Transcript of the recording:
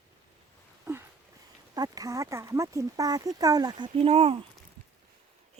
ตัดขากะมาถิ่มปลาคือเก่าล่ะค่ะพี่น้อง